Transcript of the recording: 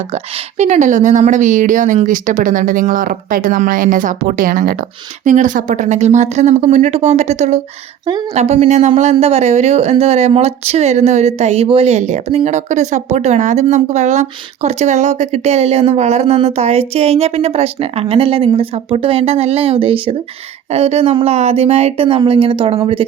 പിന്നുണ്ടല്ലോ, നമ്മുടെ വീഡിയോ നിങ്ങൾക്ക് ഇഷ്ടപ്പെടുന്നുണ്ട്, നിങ്ങൾ ഉറപ്പായിട്ട് എന്നെ സപ്പോർട്ട് ചെയ്യണം കേട്ടോ. നിങ്ങളുടെ സപ്പോർട്ട് ഉണ്ടെങ്കിൽ മാത്രമേ നമുക്ക് മുന്നോട്ട് പോകാൻ പറ്റത്തുള്ളൂ. അപ്പം പിന്നെ നമ്മളെന്താ പറയുക, ഒരു എന്താ പറയുക, മുളച്ച് വരുന്ന ഒരു തൈ പോലെയല്ലേ. അപ്പം നിങ്ങളുടെയൊക്കെ ഒരു സപ്പോർട്ട് വേണം. ആദ്യം നമുക്ക് കുറച്ച് വെള്ളമൊക്കെ കിട്ടിയാലല്ലേ ഒന്ന് വളർന്നൊന്ന് തഴച്ച് കഴിഞ്ഞാൽ പിന്നെ പ്രശ്നം. അങ്ങനെയല്ല, നിങ്ങളുടെ സപ്പോർട്ട് വേണ്ടെന്നല്ല ഞാൻ ഉദ്ദേശിച്ചത്. ഒരു നമ്മൾ ആദ്യമായിട്ട് നമ്മളിങ്ങനെ തുടങ്ങുമ്പോഴത്തേക്ക്.